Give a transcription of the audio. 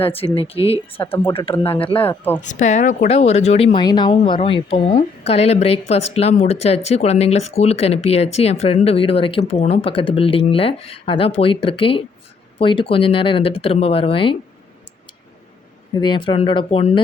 வந்தாச்சு. இன்னைக்கு சத்தம் போட்டுட்டு இருந்தாங்கல்ல, அப்போ ஸ்பேரோ கூட ஒரு ஜோடி மைனாவும் வரும் எப்போவும். காலையில் பிரேக்ஃபாஸ்ட்லாம் முடிச்சாச்சு. குழந்தைங்கள ஸ்கூலுக்கு அனுப்பியாச்சு. என் ஃப்ரெண்டு வீடு வரைக்கும் போகணும், பக்கத்து பில்டிங்கில். அதான் போயிட்டுருக்கேன். போயிட்டு கொஞ்ச நேரம் இருந்துட்டு திரும்ப வருவேன். இது என் ஃப்ரெண்டோட பொண்ணு.